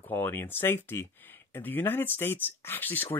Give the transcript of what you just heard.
Quality and safety, and the United States actually scored